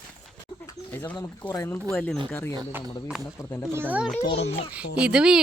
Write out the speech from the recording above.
അപ്പോൾ നമുക്ക് കുറേ ഒന്നും പോകാല്ലേ, നിങ്ങൾക്ക് അറിയാലോ, നമ്മുടെ വീടിന്റെ അപ്പുറത്തെ അപ്പുറത്താണ് തുറന്ന്. ഇത്.